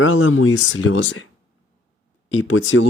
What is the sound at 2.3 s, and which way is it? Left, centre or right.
Speech, left.